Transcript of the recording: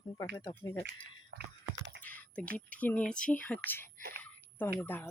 পারবে তখনই যাবে। তো গিফট কি নিয়েছি হচ্ছে তোমাদের, দাঁড়াও।